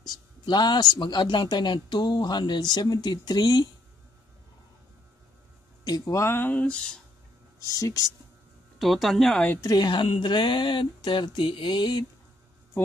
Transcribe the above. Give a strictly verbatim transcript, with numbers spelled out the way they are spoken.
Plus, mag-add lang tayo ng two hundred seventy-three equals six. Total niya ay three hundred thirty-eight.